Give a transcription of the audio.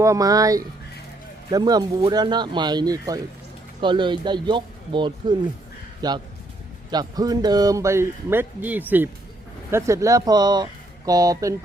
วไม้ และเมื่อบูรณะใหม่นี่ ก็เลยได้ยกโบสถ์ขึ้น จากพื้นเดิมไปเมตร20และเสร็จแล้วพอก่อเป็น